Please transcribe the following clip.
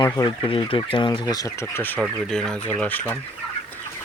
আমার Faridpur YouTube channel থেকে ছোট্ট একটা শর্ট ভিডিও নিয়ে চলে আসলাম।